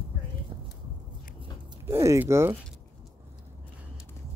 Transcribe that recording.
There you go.